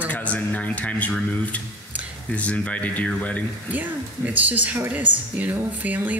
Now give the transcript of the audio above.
Cousin nine times removed is invited to your wedding. Yeah, it's just how it is, family.